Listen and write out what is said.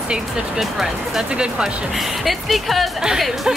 Stayed such good friends? That's a good question. It's because, okay,